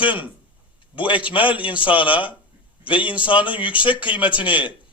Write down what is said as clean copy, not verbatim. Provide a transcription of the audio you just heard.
Bu ekmel insana ve insanın yüksek kıymetini.